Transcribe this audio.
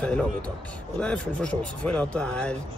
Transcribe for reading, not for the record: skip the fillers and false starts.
Laguttak. Og det er full forståelse for at det er.